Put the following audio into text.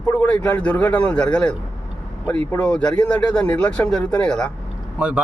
ఇప్పుడు కూడా ఇట్లాంటి దుర్ఘటనలు జరగలేదు. మరి ఇప్పుడు జరిగిందంటే దాని నిర్లక్ష్యం జరుగుతూనే కదా. మరి.